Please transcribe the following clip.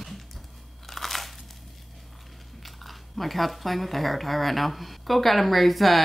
My cat's playing with the hair tie right now. Go get him, Raisin.